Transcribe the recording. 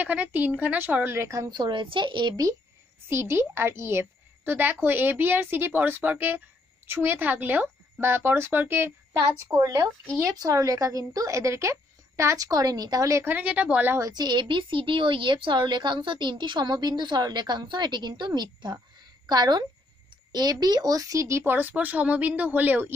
এখানে তিনখানা সরল রেখাংশ রয়েছে, AB, CD আর EF। তো দেখো, AB আর CD পরস্পরকে ছুঁয়ে থাকলেও বা পরস্পরকে টাচ করলেও EF সরলরেখা কিন্তু এদেরকে টাচ করেনি। তাহলে এখানে যেটা বলা হয়েছে AB, CD ও EF সরলরেখাংশ তিনটি সমবিন্দু সরলরেখাংশ, এটি কিন্তু মিথ্যা। কারণ AB ও CD পরস্পর সমবিন্দু হলেও